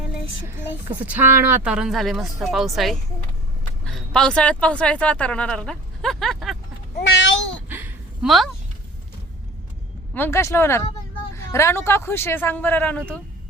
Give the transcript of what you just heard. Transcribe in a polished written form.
कसं छान वातावरण झाले मस्त पावसाळी. पावसाळ्यात पावसाळ्याचं वातावरण होणार ना? नाही. मग मग कसलं होणार? रानू का खुश आहे सांग बरं रानू तू.